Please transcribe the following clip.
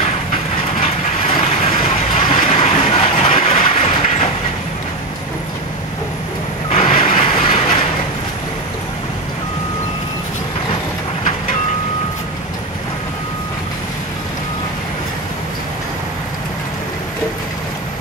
(no speech)